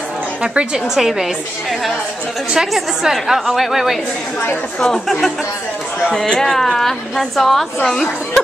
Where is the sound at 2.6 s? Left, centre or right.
Centre.